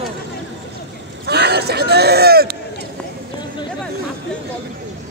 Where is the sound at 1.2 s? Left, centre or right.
Right.